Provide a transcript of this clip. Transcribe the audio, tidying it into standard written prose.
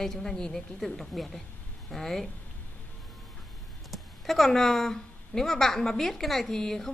Đây chúng ta nhìn thấy ký tự đặc biệt đây. Đấy. Thế còn nếu mà bạn mà biết cái này thì không.